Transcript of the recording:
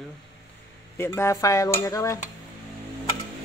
Điện 3 pha luôn nha các bác.